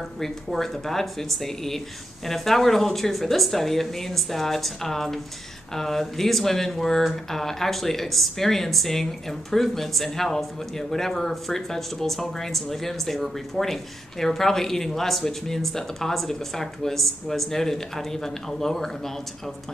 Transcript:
Report the bad foods they eat. And if that were to hold true for this study, it means that these women were actually experiencing improvements in health, whatever fruit, vegetables, whole grains, and legumes they were reporting. They were probably eating less, which means that the positive effect was noted at even a lower amount of plant.